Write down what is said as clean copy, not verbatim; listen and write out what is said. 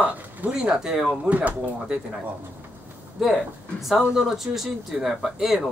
無理な低音、無理な高音が出てない。で、サウンドの中心っていうのはやっぱ A の。